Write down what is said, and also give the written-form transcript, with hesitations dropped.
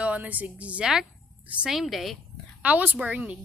On this exact same day, I was wearing the